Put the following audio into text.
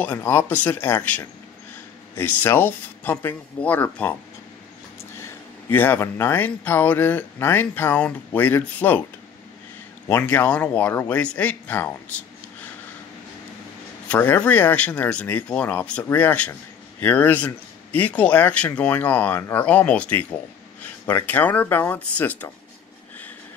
And opposite action. A self-pumping water pump. You have a 9 pound weighted float. 1 gallon of water weighs 8 pounds. For every action there is an equal and opposite reaction. Here is an equal action going on, or almost equal, but a counterbalance system.